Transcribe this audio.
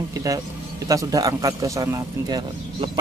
Kita sudah angkat ke sana, tinggal lepas.